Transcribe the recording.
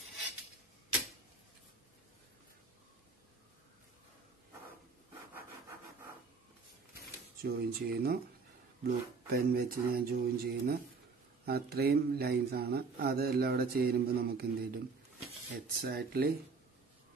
Join ചെയ്യുന്നു. Blue pen വെച്ച് ഞാൻ ജോയിൻ ചെയ്യുന്നു. അത്രയും ലൈൻസാണ്. അതെല്ലാം അവിടെ ചേരുമ്പോൾ നമുക്ക് എന്ത് കിട്ടും? എക്സാക്ട്ലി.